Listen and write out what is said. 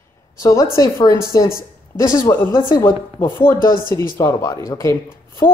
So let's say, for instance, this is what, let's say what Ford does to these throttle bodies, okay?